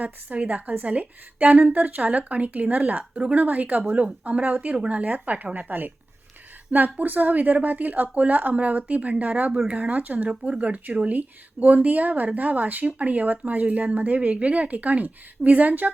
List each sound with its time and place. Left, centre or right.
0.0 s a woman's voice: right
3.3 s speech: right